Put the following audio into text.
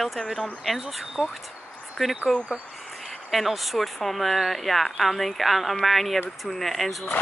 Hebben we dan Enzels gekocht of kunnen kopen. En als soort van ja, aandenken aan Armani heb ik toen Enzels.